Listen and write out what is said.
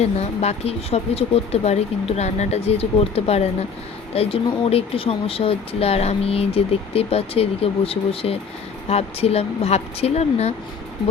না, বাকি সব কিছু করতে পারে, কিন্তু রান্নাটা যেহেতু করতে পারে না, তাই জন্য ওর একটু সমস্যা হচ্ছিলো। আর আমি এই যে দেখতেই পাচ্ছি এদিকে বসে বসে ভাবছিলাম না।